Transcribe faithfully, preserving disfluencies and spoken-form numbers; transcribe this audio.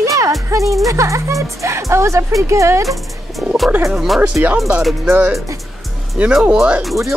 Yeah, Honey Nut. O's are pretty good. Lord have mercy, I'm about to nut. You know what? Would you